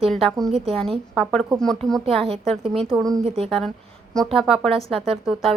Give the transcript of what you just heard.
तेल टाकून घेते आणि पापड खूप मोठे मोठे आहेत तर ते मी तोडून घेते, कारण मोठा पापड असला तर तो.